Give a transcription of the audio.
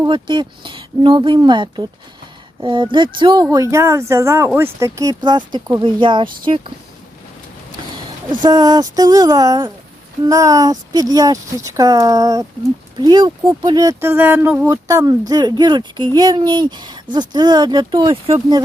Новий метод. Для цього я взяла ось такий пластиковий ящик, застелила на з-під ящичка плівку поліетиленову, там дірочки є в ній, застелила для того, щоб не